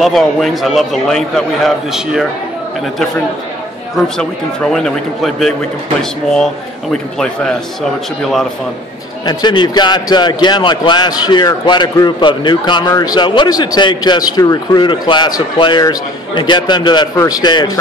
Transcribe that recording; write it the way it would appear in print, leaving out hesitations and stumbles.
Love our wings. I love the length that we have this year and the different groups that we can throw in, and we can play big, we can play small, and we can play fast. So it should be a lot of fun. And Tim, you've got, again, like last year, quite a group of newcomers. What does it take just to recruit a class of players and get them to that first day of